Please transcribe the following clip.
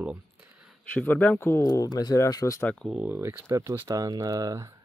Și vorbeam cu meseriașul ăsta, cu expertul ăsta în